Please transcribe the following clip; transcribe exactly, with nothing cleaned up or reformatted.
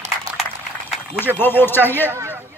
मुझे वो वोट चाहिए।